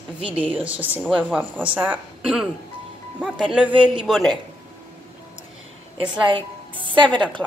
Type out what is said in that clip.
videyo. So si nou wè vwa m konsa, m apèn leve, li bonè. It's like 7 o'clock.